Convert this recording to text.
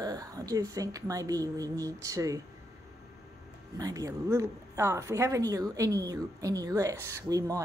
I do think maybe we need to, maybe a little, if we have any less, we might.